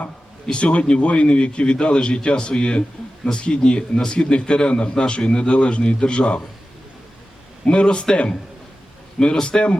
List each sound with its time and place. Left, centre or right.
0.5 s a man's voice: left
7.6 s a man's voice: left